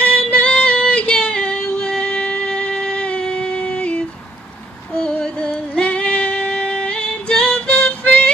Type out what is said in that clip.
Banner yet wave o'er the land of the free.